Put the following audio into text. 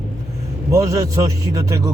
Może coś ci do tego.